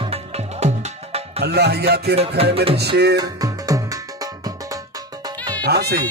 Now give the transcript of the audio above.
اللہ حیاتی رکھائے میرے شیر۔ ہاں سئیں۔